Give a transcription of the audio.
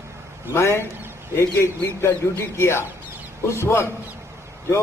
मैं एक एक वीक का ड्यूटी किया। उस वक्त जो।